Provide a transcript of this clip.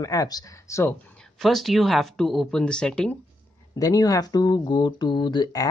Apps. So first you have to open the setting, then you have to go to the